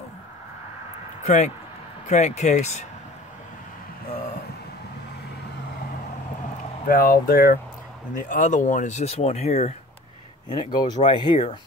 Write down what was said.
Crankcase valve there, and the other one is this one here, and it goes right here.